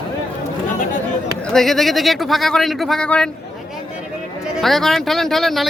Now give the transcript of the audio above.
দেখে দেখে দেখে, একটু ফাঁকা করেন, একটু ফাঁকা করেন, ফাঁকা করেন, ঠেলেন ঠেলেন, নাহলে।